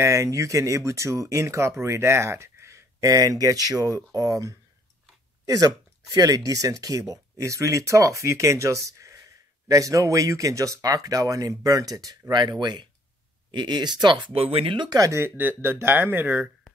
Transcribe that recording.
And you can able to incorporate that and get your it's a fairly decent cable. It's really tough. You can just, there's no way you can just arc that one and burnt it right away. It's tough, but when you look at the diameter.